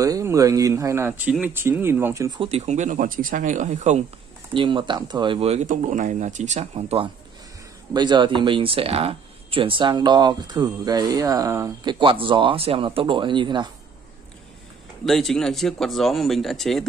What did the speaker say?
Tới 10.000 hay là 99.000 vòng trên phút thì không biết nó còn chính xác hay nữa hay không. Nhưng mà tạm thời với cái tốc độ này là chính xác hoàn toàn. Bây giờ thì mình sẽ chuyển sang đo thử cái quạt gió xem là tốc độ như thế nào. Đây chính là chiếc quạt gió mà mình đã chế.